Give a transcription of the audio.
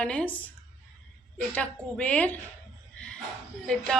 গণেশ, এটা কুবের, এটা।